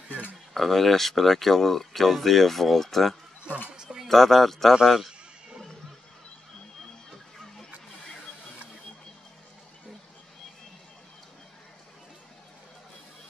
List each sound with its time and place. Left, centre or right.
0.6 s speech: centre
3.7 s a sound: centre
4.1 s speech: centre